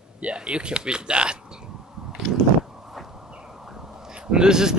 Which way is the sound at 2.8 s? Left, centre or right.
Centre.